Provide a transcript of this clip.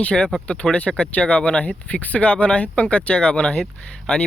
शेळ्या फक्त थोड्याशा कच्च्या गाभण आहेत, फिक्स गाभण आहेत पण कच्च्या गाभण आहेत आणि.